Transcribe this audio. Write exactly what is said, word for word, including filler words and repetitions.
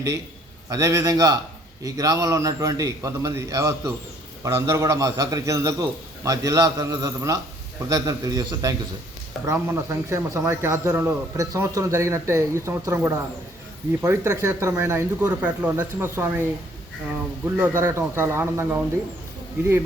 అదేవిధంగా ఈ గ్రామంలో ఉన్నటువంటి కొంతమంది యావత్తు వారందరూ కూడా మా సహకరించినందుకు మా జిల్లా సంఘం తరఫున కృతజ్ఞతలు తెలియజేస్తూ thank you sir. బ్రాహ్మణ సంక్షేమ సమాఖ్య ఆధ్వర్యంలో ప్రతి సంవత్సరం జరిగినట్టే ఈ సంవత్సరం కూడా ఈ పవిత్ర క్షేత్రమైన ఇందుకూరుపేటలో నరసింహస్వామి ఆ, గుళ్ళో జరగటం చాలా ఆనందంగా ఉంది. ఇది.